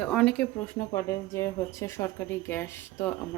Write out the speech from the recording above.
অনেকে প্রশ্ন করে যে হচ্ছে সরকারি গ্যাস তো আমরা।